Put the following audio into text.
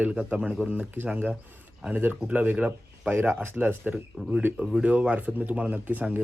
का कमेंट करून नक्की सांगा. आणि जर कुठला वेगळा पायरा असलाच तर व्हिडिओमार्फत मी तुम्हाला नक्की सांगेल.